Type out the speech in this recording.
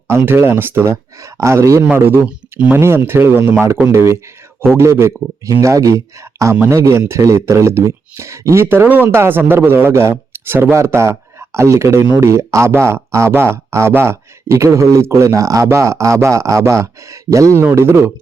ಅಂಥೇಳಿ ಅನಿಸ್ತದ. ಆದ್ರೆ ಏನು ಮಾಡೋದು, ಮನೆ ಅಂಥೇಳಿ ಒಂದು ಮಾಡ್ಕೊಂಡೇವಿ, ಹೋಗಲೇಬೇಕು. ಹಿಂಗಾಗಿ ಆ ಮನೆಗೆ ಅಂಥೇಳಿ ತೆರಳಿದ್ವಿ. ಈ ತೆರಳುವಂತಹ ಸಂದರ್ಭದೊಳಗ ಸರ್ವಾರ್ಥ ಅಲ್ಲಿ ಕಡೆ ನೋಡಿ ಆಬಾ ಆಬಾ ಆಬಾ, ಈ ಕಡೆ ಹೊಳ್ಳಿದ್ಕೊಳ್ಳೇನ ಆಬಾ ಆಬಾ ಆಬಾ, ಎಲ್ಲಿ ನೋಡಿದ್ರು.